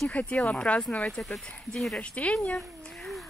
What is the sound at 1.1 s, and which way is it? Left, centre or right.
Speech, centre.